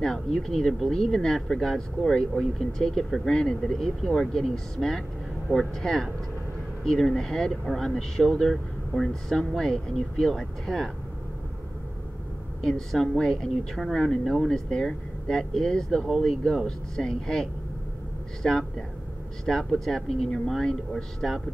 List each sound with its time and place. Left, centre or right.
0.0 s speech: centre
12.6 s speech: centre